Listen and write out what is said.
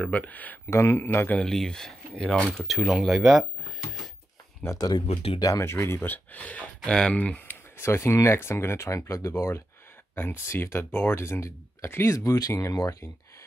But I'm not gonna leave it on for too long like that. Not that it would do damage really, but so I think next I'm gonna try and plug the board and see if that board is indeed at least booting and working.